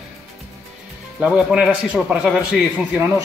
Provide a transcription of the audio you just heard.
La voy a poner así solo para saber si funciona o no.